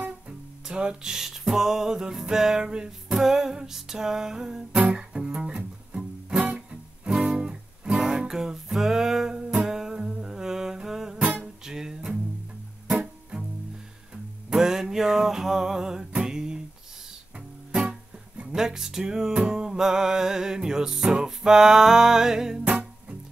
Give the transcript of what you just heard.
Touched for the very first time, like a virgin. When your heart beats next to mine, you're so fine.